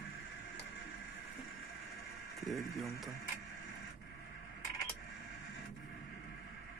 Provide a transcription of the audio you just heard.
Так, где он там?